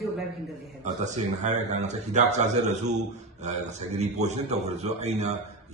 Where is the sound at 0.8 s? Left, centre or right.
Right.